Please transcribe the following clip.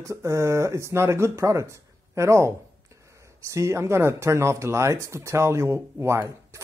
It's not a good product at all. See, I'm gonna turn off the lights to tell you why.